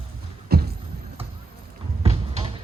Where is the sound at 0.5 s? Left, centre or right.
Right.